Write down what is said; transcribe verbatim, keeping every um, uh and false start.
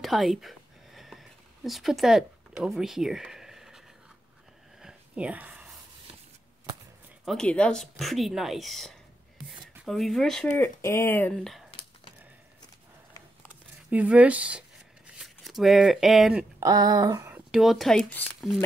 Type. Let's put that over here. Yeah. Okay, that was pretty nice. A reverse rare and reverse rare and uh dual types.